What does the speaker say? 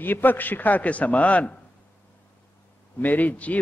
दीपक शिखा के समान मेरी।